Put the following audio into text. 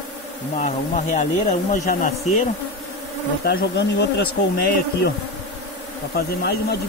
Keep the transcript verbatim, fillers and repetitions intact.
Uma, uma realeira, uma já nasceram. Vou estar jogando em outras colmeias aqui, ó. Pra fazer mais uma.